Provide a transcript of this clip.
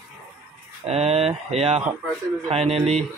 এয়া ফাইনেলি।